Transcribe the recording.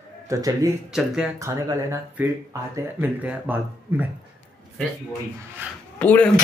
तो चलिए चलते हैं खाने का लेना, फिर आते हैं, मिलते हैं बाद में। वही पूरे।